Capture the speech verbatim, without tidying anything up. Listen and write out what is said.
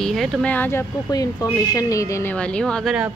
है। तो मैं आज आपको कोई इन्फॉर्मेशन नहीं देने वाली हूँ। अगर आप।